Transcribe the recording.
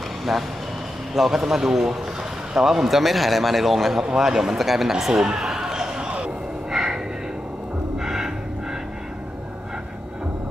นะ เราก็จะมาดู แต่ว่าผมจะไม่ถ่ายอะไรมาในโรงนะครับ เพราะว่าเดี๋ยวมันจะกลายเป็นหนังซูม